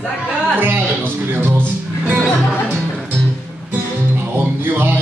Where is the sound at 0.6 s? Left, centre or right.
Right.